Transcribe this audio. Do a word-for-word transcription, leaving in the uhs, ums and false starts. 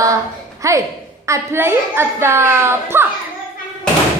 Hey, I play at the park.